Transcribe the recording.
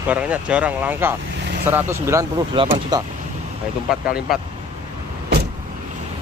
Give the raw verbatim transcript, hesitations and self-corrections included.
Barangnya jarang, langka. seratus sembilan puluh delapan juta. Nah, itu empat kali empat.